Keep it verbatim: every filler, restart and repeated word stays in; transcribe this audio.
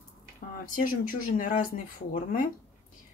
Все жемчужины разной формы.